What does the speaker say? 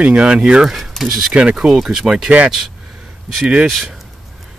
On here, this is kind of cool because my cats, you see this?